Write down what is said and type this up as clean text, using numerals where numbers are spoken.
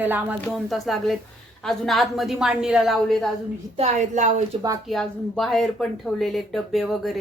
आम्हाला 2 तास लागलेत. अजून आतमध्ये मांडणीला लावलेत, अजून हिथं आहेत लावायचे बाकी, अजून बाहेर पण ठेवलेले डब्बे वगैरे.